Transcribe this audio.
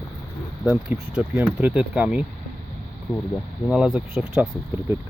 Dętki przyczepiłem trytytkami. Kurde, wynalazek wszechczasów trytytka.